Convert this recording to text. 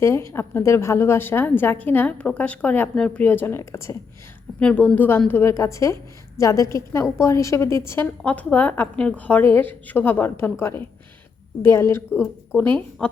আপনাদের ভালোবাসা যা কিনা প্রকাশ করে আপনার প্রিয়জনের কাছে, আপনার বন্ধু বান্ধবের কাছে, যাদেরকে কিনা উপহার হিসেবে দিচ্ছেন, অথবা আপনার ঘরের শোভাবর্ধন করে দেয়ালের কোণে।